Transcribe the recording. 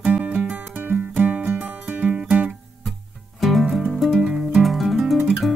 (no speech)